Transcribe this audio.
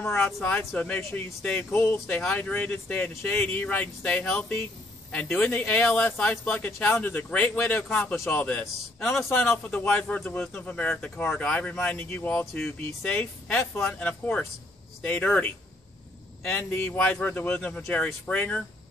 Outside, so make sure you stay cool, stay hydrated, stay in the shade, eat right, and stay healthy. And doing the ALS Ice Bucket Challenge is a great way to accomplish all this. And I'm going to sign off with the wise words of wisdom from Eric the Car Guy, reminding you all to be safe, have fun, and of course, stay dirty. And the wise words of wisdom from Jerry Springer.